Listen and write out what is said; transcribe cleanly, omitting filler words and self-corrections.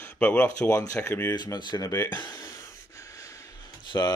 But we're off to One Tech Amusements in a bit. So.